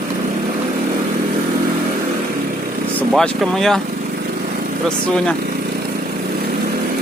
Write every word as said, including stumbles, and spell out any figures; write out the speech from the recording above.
Собачка моя, красуня.